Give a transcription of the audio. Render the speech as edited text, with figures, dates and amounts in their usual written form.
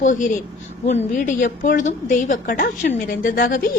போகிறேன். உன் வீடு எப்பொழுதும் தெய்வ கடாட்சம் நிறைந்ததாகவே.